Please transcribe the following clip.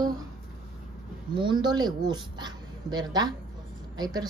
Mundo le gusta, ¿verdad? Hay personas.